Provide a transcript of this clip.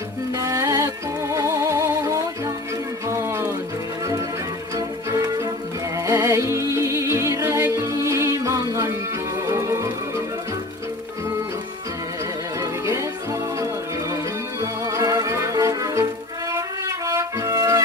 내 고향 하늘 내일의 희망 안고 굳세게 사련다.